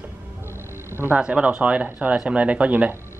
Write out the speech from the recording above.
Chúng ta sẽ bắt đầu soi đây, soi đây xem đây, đây có gì đây.